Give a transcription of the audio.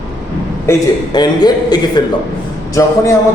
এই যে and gate এঁকে ফেললাম। যখনই আমাদের